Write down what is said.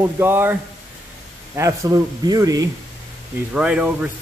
Gar, absolute beauty. He's right over